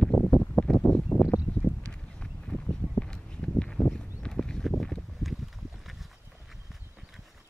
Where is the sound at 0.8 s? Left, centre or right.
Centre.